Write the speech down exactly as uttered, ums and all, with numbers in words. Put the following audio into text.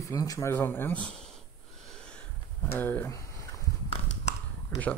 vinte mais ou menos. É, eu já